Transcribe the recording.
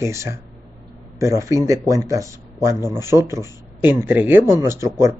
Riqueza. Pero a fin de cuentas, cuando nosotros entreguemos nuestro cuerpo